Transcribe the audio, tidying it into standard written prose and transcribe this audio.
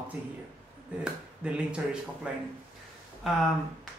Here. The linter is complaining.